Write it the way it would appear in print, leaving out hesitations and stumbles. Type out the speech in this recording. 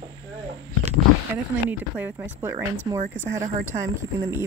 I definitely need to play with my split reins more because I had a hard time keeping them even.